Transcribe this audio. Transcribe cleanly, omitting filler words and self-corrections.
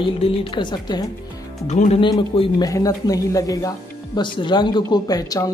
Delete कर सकते हैं। ढूंढने में कोई मेहनत नहीं लगेगा, बस रंग को पहचान।